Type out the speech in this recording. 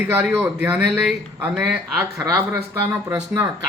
અધિકારીઓ ધ્યાને લઈ અને આ ખરાબ રસ્તાનો પ્રશ્ન.